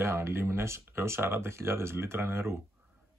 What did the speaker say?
Λίμνες έως 40.000 λίτρα νερού.